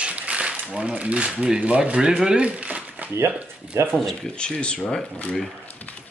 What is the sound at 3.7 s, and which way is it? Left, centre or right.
Speech, right.